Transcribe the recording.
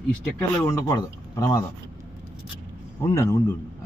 ఈ స్టిక్కర్లు అవి ఉండకూడదు, ప్రమాదం. ఉండు ఉండు.